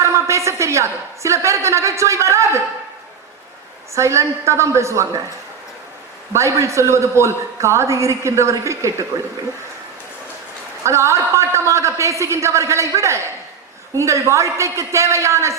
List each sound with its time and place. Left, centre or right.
0.0 s a sound: right
3.9 s a woman's voice: right
6.3 s a woman's voice: right
10.8 s a woman's voice: right